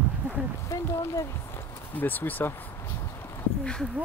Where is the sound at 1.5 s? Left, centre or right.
Left.